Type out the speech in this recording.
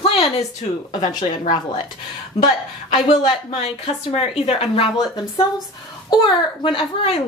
Plan is to eventually unravel it, but I will let my customer either unravel it themselves, or whenever I